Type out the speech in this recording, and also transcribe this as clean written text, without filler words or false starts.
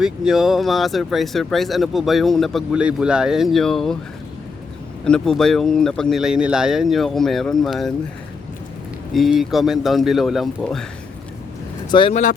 Week nyo, mga surprise surprise, ano po ba yung napagbulay-bulayan nyo? Ano po ba yung napagnilay-nilayan nyo kung meron man? I-comment down below lang po. So ayan, malapit.